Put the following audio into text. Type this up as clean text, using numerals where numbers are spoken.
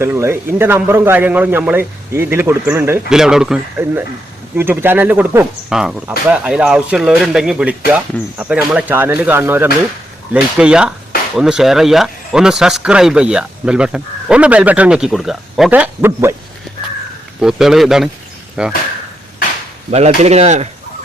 ഉള്ളത്. ഇതിന്റെ നമ്പറും കാര്യങ്ങളും നമ്മൾ ഈ ഇതിൽ കൊടുക്കുന്നുണ്ട്. ഇതിലെവിടെ കൊടുക്കുന്നത്? യൂട്യൂബ് ചാനലിൽ കൊടുക്കും. ആ, കൊടുക്കും. അപ്പൊ അതിൽ ആവശ്യമുള്ളവരുണ്ടെങ്കിൽ വിളിക്കുക. അപ്പൊ നമ്മളെ ചാനൽ കാണുന്നവരൊന്ന് ലൈക്ക് ചെയ്യുക, ഒന്ന് ഷെയർ ചെയ്യുക, ഒന്ന് സബ്സ്ക്രൈബ് ചെയ്യുക, ബെൽ ബട്ടൺ. ഒന്ന് ബെൽ ബട്ടൺ ഞെക്കി കൊടുക്കുക. Okay, good bye. പോത്തുകൾ ഇതാണ്. ആ. വെള്ളത്തിലിങ്ങനെ.